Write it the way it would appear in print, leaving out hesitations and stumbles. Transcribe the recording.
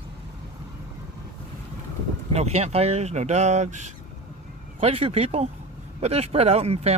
No campfires, no dogs. Quite a few people, but they're spread out in families.